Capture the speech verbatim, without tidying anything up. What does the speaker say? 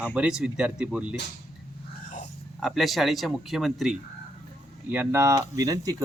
बरेच विद्यार्थी बोलले. आपल्या शाळेच्या मुख्यमंत्री यांना विनंती.